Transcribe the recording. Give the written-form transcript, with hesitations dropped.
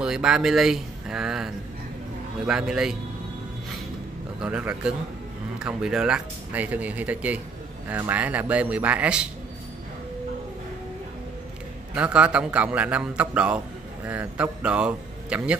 13 mm, 13 mm, còn rất là cứng, không bị rơ lắc. Đây thương hiệu Hitachi, mã là B13S. Nó có tổng cộng là 5 tốc độ. Tốc độ chậm nhất.